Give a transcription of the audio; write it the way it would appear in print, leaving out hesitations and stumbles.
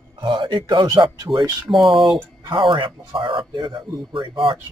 It goes up to a small power amplifier up there, that little gray box.